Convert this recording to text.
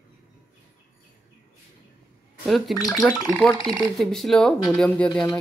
এইটো কিবা ওপৰত টিপিছিলেও ভলিউম দিয়া নাই।